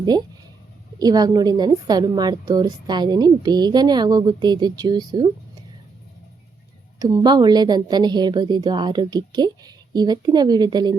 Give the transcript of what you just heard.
ಇವಾಗ ನೋಡಿ, ನಾನು ಸರ್ವ್ ಮಾಡಿ ತೋರಿಸ್ತಾ ಇದ್ದೀನಿ. ಬೇಗನೆ ಆಗೋಗುತ್ತೆ ಇದು ಜ್ಯೂಸು. ತುಂಬ ಒಳ್ಳೇದಂತಲೇ ಹೇಳ್ಬೋದು ಇದು ಆರೋಗ್ಯಕ್ಕೆ. ಇವತ್ತಿನ ವಿಡಿಯೋದಲ್ಲಿ.